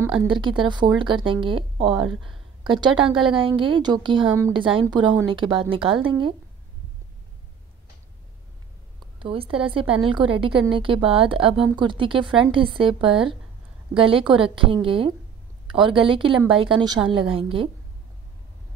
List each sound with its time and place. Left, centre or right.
0.3 s speech: centre
2.0 s speech: centre
2.6 s speech: centre
9.2 s speech: right
13.1 s speech: centre
13.9 s speech: right